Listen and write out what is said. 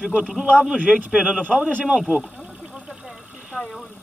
Ficou tudo lá no jeito, esperando. Eu só vou descer mais um pouco.